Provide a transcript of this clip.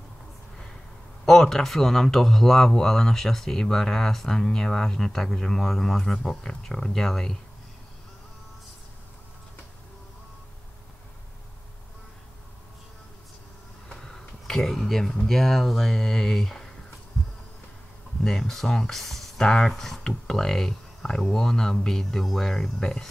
O, trafilo nám to hlavu, ale našťastie iba raz a nevážne, takže môžeme pokračovať ďalej. Ok, ideme ďalej. Damn song start to play. I wanna be the very best.